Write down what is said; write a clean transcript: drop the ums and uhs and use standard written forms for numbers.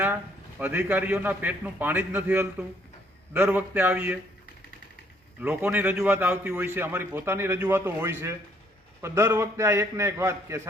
અધિકારીઓના પેટનું પાણી જ નથી હલતું. દર વખતે આવીએ, લોકોની રજૂઆત આવતી હોય છે, અમારી પોતાની રજૂઆતો હોય છે, પણ દર વખતે આ એકને એક વાત કે.